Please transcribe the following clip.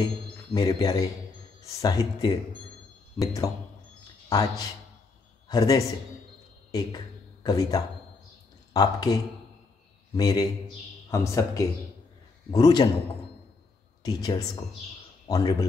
मेरे प्यारे साहित्य मित्रों, आज हृदय से एक कविता आपके, मेरे, हम सबके गुरुजनों को, टीचर्स को, ऑनरेबल।